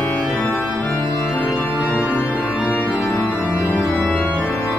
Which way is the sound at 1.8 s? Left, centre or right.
Right.